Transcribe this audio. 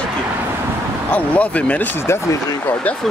I love it, man. This is definitely a dream car. Definitely.